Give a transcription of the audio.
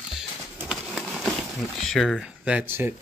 Make sure that's it.